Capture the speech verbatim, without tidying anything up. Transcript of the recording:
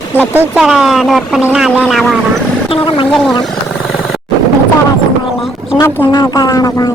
இல்லை டீச்சரை வந்து ஒர்க் பண்ணிங்கன்னா அதுலேயும் லாபம் வரும். நிறம் மஞ்சள் நிறம். விருச்சிக ராசி முதல்ல என்ன தின்னா நடக்கும்.